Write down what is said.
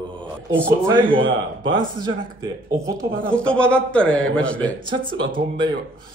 最後はバースじゃなくてお言葉だった。言葉だったね、マジで。めっちゃ唾飛んだよ。